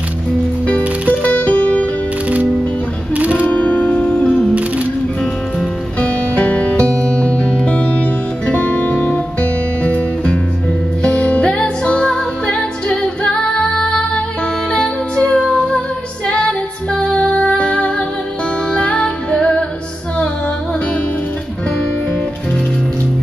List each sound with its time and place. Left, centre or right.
1.2 s music: left
3.2 s music: right
3.5 s music: left
5.9 s music: left
16.3 s female singing: centre
18.7 s music: left